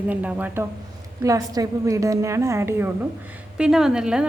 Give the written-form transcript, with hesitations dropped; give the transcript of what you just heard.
ഉണ്ടാവുക കേട്ടോ. Glass type Bede തന്നെയാണ് ആഡ് ചെയ്യുള്ളൂ. പിന്നെ വന്നിട്ടുള്ളത്.